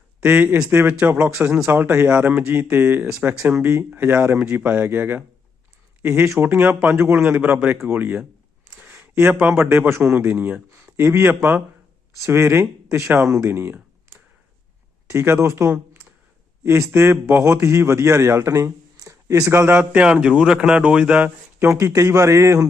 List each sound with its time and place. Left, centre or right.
0.3 s speech: right
1.4 s speech: centre
1.7 s speech: right
3.5 s a man's voice: right
6.4 s a man's voice: right
7.3 s speech: right
8.7 s a sound: right
9.6 s a man's voice: right
12.2 s a man's voice: right
15.1 s a man's voice: right
19.8 s speech: centre
21.6 s a man's voice: right